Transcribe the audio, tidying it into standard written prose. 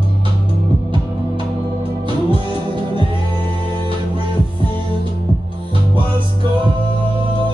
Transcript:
And when everything was gone.